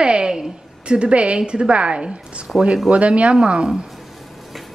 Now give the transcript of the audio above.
Bem, tudo bem, tudo bem. Escorregou da minha mão.